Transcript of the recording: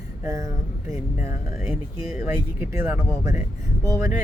പിന്നെ എനിക്ക് വൈകി കിട്ടിയതാണ് ബോബനെ. ബോബനും.